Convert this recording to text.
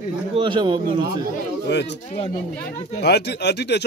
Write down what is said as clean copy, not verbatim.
Mukwasha maburutse. Right. Atite.